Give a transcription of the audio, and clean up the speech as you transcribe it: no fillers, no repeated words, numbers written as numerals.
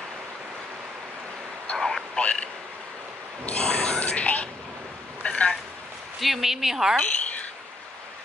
Do you mean me harm?